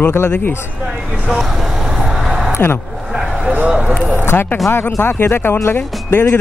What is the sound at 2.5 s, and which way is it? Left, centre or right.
Speech, left.